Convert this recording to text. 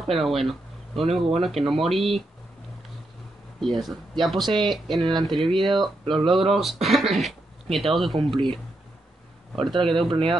Pero bueno, lo único bueno es que no morí. Y eso. Ya puse en el anterior video los logros que tengo que cumplir. Ahorita lo que tengo planeado.